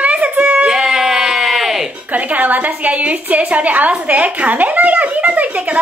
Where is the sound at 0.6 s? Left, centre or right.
Centre.